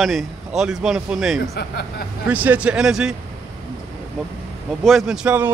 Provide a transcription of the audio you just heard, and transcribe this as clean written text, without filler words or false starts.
All these wonderful names. Appreciate your energy. My boy's been traveling.